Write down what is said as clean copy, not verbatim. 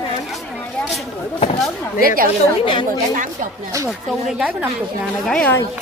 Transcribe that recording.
Để chờ túi nè, 10 cái 80 nè. Ở ngực xu đi gái có 50 ngàn này gái ơi.